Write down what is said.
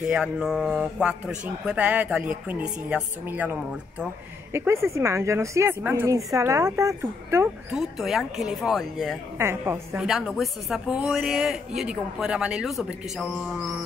Che hanno 4-5 petali e quindi sì, gli assomigliano molto. E queste si mangiano sia Si mangia in insalata, tutto? Tutto e anche le foglie. Posta. E danno questo sapore, io dico un po' ravanelloso perché c'è un